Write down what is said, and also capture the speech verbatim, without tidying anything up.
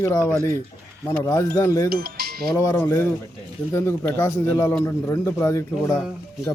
రావాలి. మన రాజధాని లేదు, పోలవరం లేదు. ఇంతెందుకు, ప్రకాశం జిల్లాలో ఉన్న రెండు ప్రాజెక్టులు కూడా ఇంకా.